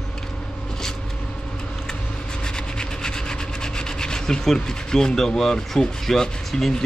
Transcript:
Sıfır piston da var çokça. Silindir.